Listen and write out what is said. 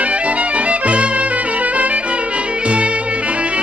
(no speech)